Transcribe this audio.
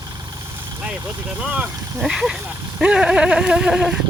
ไล่สดอีกแล้วเนาะ